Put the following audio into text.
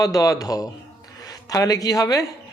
দ, ধ। তাহলে কি হবে?